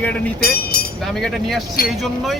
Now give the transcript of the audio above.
গাড়িটা নিতে। আমি গাড়িটা নিয়ে আসছি এই জন্যই।